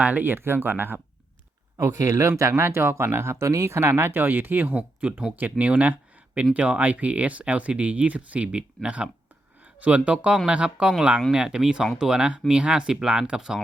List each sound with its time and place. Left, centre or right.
0.0 s speech: right
0.3 s speech: right
1.8 s speech: right; by 13.6 s centre